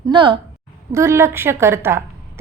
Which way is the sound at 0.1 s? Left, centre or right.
Centre.